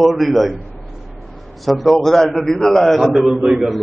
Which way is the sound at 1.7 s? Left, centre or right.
Centre.